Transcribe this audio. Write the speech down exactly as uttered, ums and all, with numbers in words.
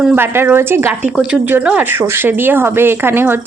বাটা রয়েছে গাটি কচুর জন্য, আর সর্ষে দিয়ে হবে এখানে হচ্ছে।